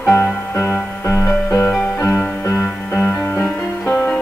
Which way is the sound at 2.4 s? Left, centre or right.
Left.